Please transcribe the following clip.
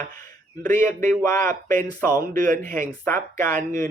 เรียกได้ว่าเป็น2 เดือนแห่งทรัพย์การเงิน